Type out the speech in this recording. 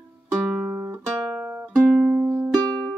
(no speech)